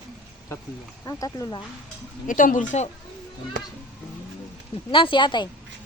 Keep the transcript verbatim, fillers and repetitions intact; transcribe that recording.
Tatlo. Ah, tatlo lang. Ito ang bunso. Ang bunso. Na, si ate.